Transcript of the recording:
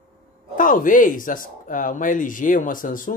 Talvez uma LG, uma Samsung.